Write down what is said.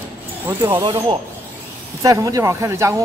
我们对好刀之后，在什么地方开始加工？